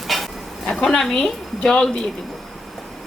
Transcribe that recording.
এখন আমি জল দিয়ে দেব।